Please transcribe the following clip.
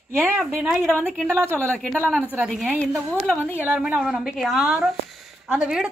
ஏன் அப்படின்னா இதை வந்து கிண்டலாக சொல்லலை, கிண்டலாக நினச்சிடாதீங்க. இந்த ஊரில் வந்து எல்லாருமே அவ்வளோ நம்பிக்கை, யாரும் அந்த வீடு.